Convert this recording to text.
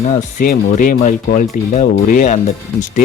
Same ஒரே மாதிரி குவாலிட்டியில் ஒரே அந்த.